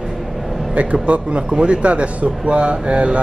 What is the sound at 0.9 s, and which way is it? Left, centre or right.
A man's voice, right.